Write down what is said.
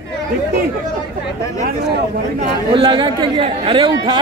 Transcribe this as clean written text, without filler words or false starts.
वो लगा के गया। अरे उठा।